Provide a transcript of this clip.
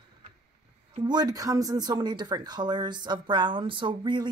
Wood comes in so many different colors of brown, so really